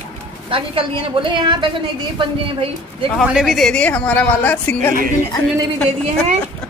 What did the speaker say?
ताकि कल ये ने बोले यहाँ पैसे नहीं दिए पंजी ने भाई, देखो हमने भी दे दिए हमारा वाला सिंगल। अंजू ने भी दे दिए हैं।